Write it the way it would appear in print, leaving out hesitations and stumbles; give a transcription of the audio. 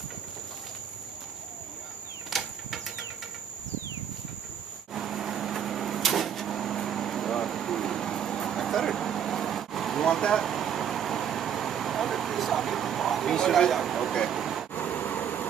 I cut it. You want that? I want a piece of it. Piece of it? Okay.